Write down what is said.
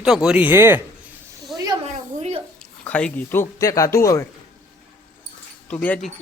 તો ગોરી હે. ગોરિયો મારો ગોરિયો. ખાઈ ગઈ તું તે ખાધું હવે તું બે દી.